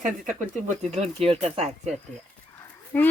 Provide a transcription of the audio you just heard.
ಸಂಜಿತ ಕೊಂಚ ಬತ್ತಿದ್ಲು ಅಂತ ಕೇಳ್ತಾರೆ ಸಾಕ್ಷಿ ಅಷ್ಟೇ.